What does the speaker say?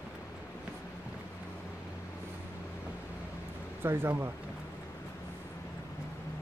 再一张吧。